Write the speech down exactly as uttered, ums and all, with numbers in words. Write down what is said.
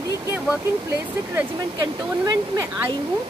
के working place Sikh regiment cantonment में आई हूँ।